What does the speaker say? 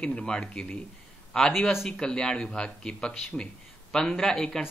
के निर्माण के लिए आदिवासी कल्याण विभाग के पक्ष में 15 एकड़।